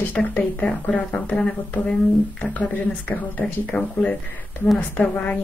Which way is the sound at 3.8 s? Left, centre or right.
Centre.